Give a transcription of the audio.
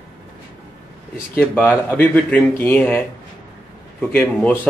इसके बाल अभी भी ट्रिम किए हैं क्योंकि मौसम।